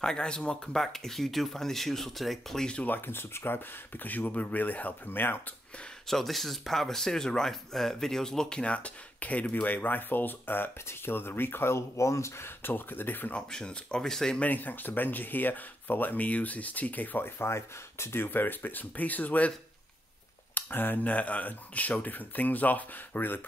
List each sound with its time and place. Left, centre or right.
0.0 s speech: centre
0.7 s speech: centre
3.1 s speech: left
6.0 s speech: centre; by 12.4 s left
12.4 s speech: left
13.5 s speech: centre
14.4 s speech: left
17.4 s speech: left
20.5 s a sound: left
21.0 s speech: left